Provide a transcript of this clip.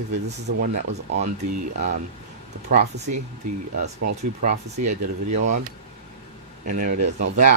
This is the one that was on the Prophecy, the SmallTube Prophecy I did a video on. And there it is. Now that